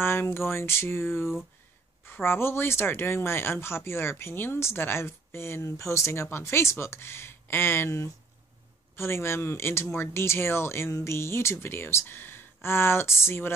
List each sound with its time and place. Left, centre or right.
0.0 s speech: left